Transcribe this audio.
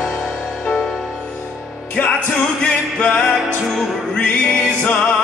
Got to get back to reason.